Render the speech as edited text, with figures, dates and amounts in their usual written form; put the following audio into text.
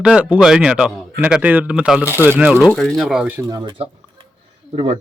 പൂ കഴിഞ്ഞു കേട്ടോ. പിന്നെ കട്ട് ചെയ്തിട്ട് തളിർത്ത് വരുന്നേ ഉള്ളൂ. കഴിഞ്ഞ പ്രാവശ്യം ഞാൻ വെച്ച ഒരു ബഡ്.